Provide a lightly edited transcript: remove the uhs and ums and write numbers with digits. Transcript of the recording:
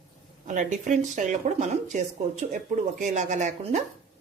అలా డిఫరెంట్ స్టైల్లో కూడా మనం చేసుకోవచ్చు, ఎప్పుడు ఒకేలాగా లేకుండా.